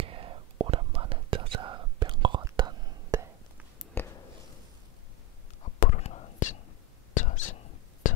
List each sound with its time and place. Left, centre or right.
0.0 s whispering: right
5.6 s whispering: left